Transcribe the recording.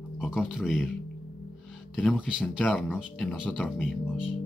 o construir, tenemos que centrarnos en nosotros mismos.